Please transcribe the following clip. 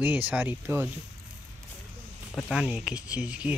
ये सारी प्योज पता नहीं किस चीज़ की है।